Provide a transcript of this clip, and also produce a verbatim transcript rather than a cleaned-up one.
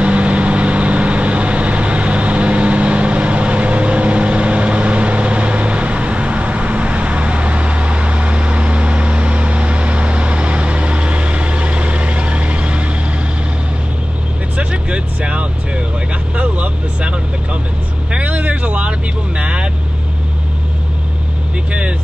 It's such a good sound too. Like, I love the sound of the Cummins. Apparently there's a lot of people mad because